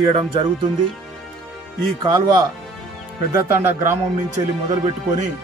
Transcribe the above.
చేయడం జరుగుతుంది. ఈ కాల్వ పెద్దతండ గ్రామం నుంచి వెళ్ళి మొదలు పెట్టుకొని.